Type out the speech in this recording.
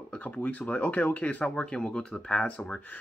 A couple weeks, we'll be like, okay, it's not working. We'll go to the past and we're